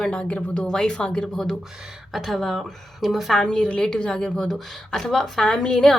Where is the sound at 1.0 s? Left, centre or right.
Left.